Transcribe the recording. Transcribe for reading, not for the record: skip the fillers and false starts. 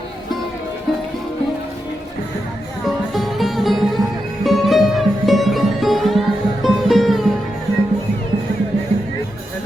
(no speech)